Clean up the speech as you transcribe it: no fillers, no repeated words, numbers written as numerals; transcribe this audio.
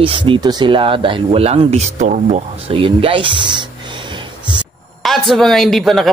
Dito sila dahil walang disturbo. So yun guys. At sa mga hindi pa naka